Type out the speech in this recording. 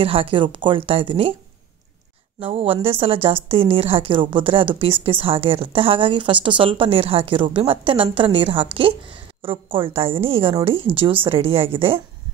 ನೀರು ಹಾಕಿ ರುಬ್ಕೊಳ್ತಾ ಇದ್ದೀನಿ. ನಾವು ಒಂದೇ ಸಲ ಜಾಸ್ತಿ ನೀರು ಹಾಕಿ ರುಬ್ಬಿದ್ರೆ ಅದು ಪೀಸ್ ಪೀಸ್ ಹಾಗೆ ಇರುತ್ತೆ. ಹಾಗಾಗಿ ಫಸ್ಟು ಸ್ವಲ್ಪ ನೀರು ಹಾಕಿ ರುಬ್ಬಿ ಮತ್ತೆ ನಂತರ ನೀರು ಹಾಕಿ ರುಬ್ಕೊಳ್ತಾ ಇದ್ದೀನಿ. ಈಗ ನೋಡಿ, ಜ್ಯೂಸ್ ರೆಡಿಯಾಗಿದೆ.